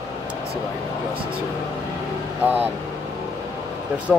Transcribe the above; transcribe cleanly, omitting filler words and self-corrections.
Let's see if I can adjust this here. There's so